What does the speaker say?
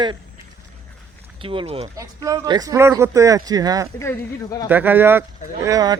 কি বলবো, এক্সপ্লোর করতে যাচ্ছি। হ্যাঁ, দেখা যাক।